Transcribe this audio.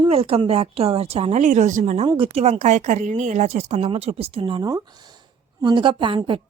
Welcome back to our channel. ఈరోజు మనం గుత్తి వంకాయ కర్రీని ఎలా చేసుకుందామో చూపిస్తున్నాను. ముందుగా ప్యాన్.